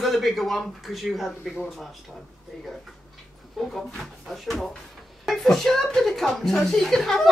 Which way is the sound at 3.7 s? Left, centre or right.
Centre.